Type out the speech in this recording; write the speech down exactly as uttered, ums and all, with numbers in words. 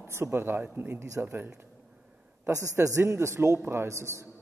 Zu bereiten in dieser Welt. Das ist der Sinn des Lobpreises.